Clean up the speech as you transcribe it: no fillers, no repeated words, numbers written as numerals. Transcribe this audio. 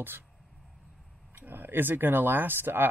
Is it going to last?